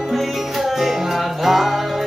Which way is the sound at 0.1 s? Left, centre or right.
Centre.